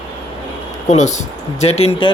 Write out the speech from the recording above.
Close. Z inter.